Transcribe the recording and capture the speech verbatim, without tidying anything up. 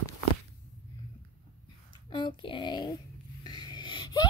Okay.